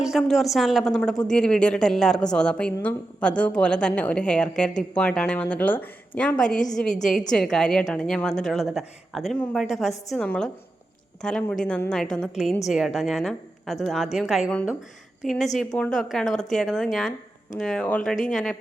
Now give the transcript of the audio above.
Welcome to our channel. അപ്പോൾ നമ്മുടെ പുതിയൊരു വീഡിയോയിലോട്ട് എല്ലാവർക്കും സ്വാഗതം. അപ്പോൾ ഇന്നും പതിവ് പോലെ തന്നെ ഒരു ഹെയർ കെയർ ടിപ്പുമായിട്ടാണ് വന്നിട്ടുള്ളത്. ഞാൻ പരീക്ഷിച്ച് വിജയിച്ച ഒരു കാര്യമായിട്ടാണ് ഞാൻ വന്നിട്ടുള്ളത് കേട്ടോ. അതിന് മുമ്പായിട്ട് ഫസ്റ്റ് നമ്മൾ തലമുടി നന്നായിട്ടൊന്ന് ക്ലീൻ ചെയ്യുക കേട്ടോ. ഞാൻ അത് ആദ്യം കൈകൊണ്ടും പിന്നെ ചീപ്പ് കൊണ്ടും ഒക്കെയാണ് വൃത്തിയാക്കുന്നത്. ഞാൻ ഓൾറെഡി ഞാൻ